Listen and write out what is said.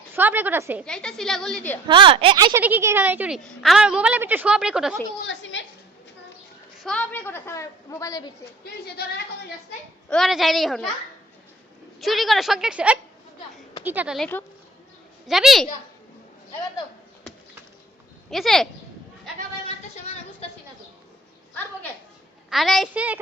সব রেকর্ড আছে। যাইতাছিলা গলি দিয়ে। হ্যাঁ, এ আইসা দেখি কি এখানে চুরি। আমার মোবাইলের ভিতরে সব রেকর্ড আছে। কতগুলো সিমেন্ট? সব রেকর্ড আছে আমার মোবাইলের ভিতরে। কি হইছে তোরা এখনো যাস নাই? ওরা যাই নাই এখনো। চুরি করে শখ দেখছে। এই, ইটাটা লেটো যাবি? যা। এবার দাও। গেছে। একা ভাই মারতেছে মানে বুঝতাছি না তো। মারবো কে? আরে আইছে।